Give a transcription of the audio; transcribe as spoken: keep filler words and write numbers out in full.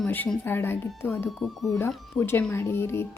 Machines add ಆಗಿತ್ತು, ಅದಕ್ಕೂ ಕೂಡ ಪೂಜೆ ಮಾಡಿ ಈ ರೀತಿ.